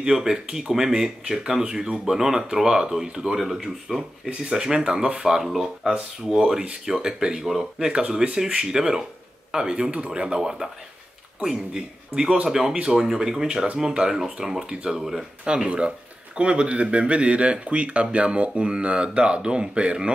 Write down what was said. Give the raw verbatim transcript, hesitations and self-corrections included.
Video per chi come me, cercando su YouTube, non ha trovato il tutorial giusto e si sta cimentando a farlo a suo rischio e pericolo. Nel caso dovesse riuscire, però, avete un tutorial da guardare. Quindi, di cosa abbiamo bisogno per incominciare a smontare il nostro ammortizzatore? Allora, come potete ben vedere, qui abbiamo un dado, un perno.